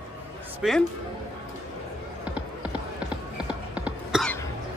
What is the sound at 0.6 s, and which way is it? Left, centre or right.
Speech, centre.